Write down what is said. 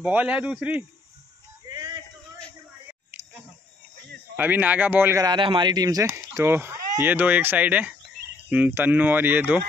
Ball है दूसरी। अभी नागा बॉल करा रहा है हमारी टीम से, तो ये दो एक साइड है, तन्नू और ये दो।